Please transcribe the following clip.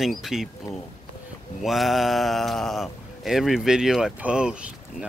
People. Wow. Every video I post.